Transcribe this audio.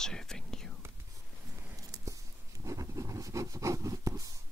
Serving you.